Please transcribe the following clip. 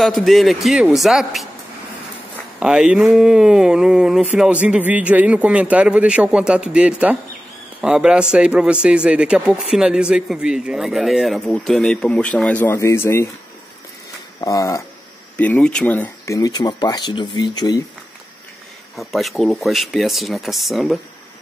Contato dele aqui, o Zap. Aí no finalzinho do vídeo aí, no comentário, eu vou deixar o contato dele, tá? Um abraço aí pra vocês aí. Daqui a pouco finalizo aí com o vídeo, hein? Fala, galera, voltando aí pra mostrar mais uma vez aí a penúltima, né? Penúltima parte do vídeo aí. O rapaz colocou as peças na caçamba.